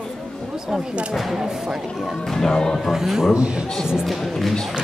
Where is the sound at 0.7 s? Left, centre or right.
Centre.